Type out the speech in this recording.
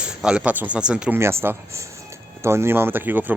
Ale patrząc na centrum miasta, to nie mamy takiego problemu.